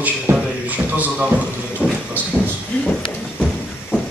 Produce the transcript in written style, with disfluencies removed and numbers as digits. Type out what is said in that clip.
Віталія Юрійовича. Хто за дану кандидатуру, будь ласка, голосуйте.